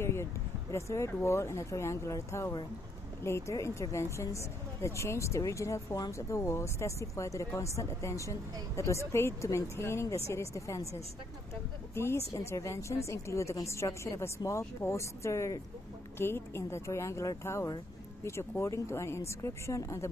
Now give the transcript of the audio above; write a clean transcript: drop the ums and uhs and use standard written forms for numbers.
Period, with a third wall and a triangular tower. Later interventions that changed the original forms of the walls testify to the constant attention that was paid to maintaining the city's defenses. These interventions include the construction of a small postern gate in the triangular tower, which, according to an inscription on the